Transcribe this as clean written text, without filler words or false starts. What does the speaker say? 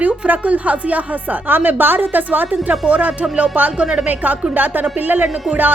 ఫక్రుల్ హజియా హసన్. ఆమె భారత స్వాతంత్ర పోరాటంలో పాల్గొనడమే కాకుండా తన పిల్లలను కూడా